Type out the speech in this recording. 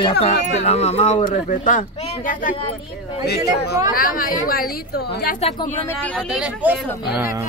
Ya está de la mamá, vos respetá. Ya está igualito. Ya está comprometido el esposo. Ah.